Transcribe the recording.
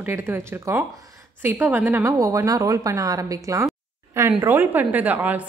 போட்டு எடுத்து வச்சுருக்கோம். ஸோ இப்போ வந்து நம்ம ஒவ்வொன்றா ரோல் பண்ண ஆரம்பிக்கலாம். அண்ட் ரோல் பண்ணுறது ஆல்சோ.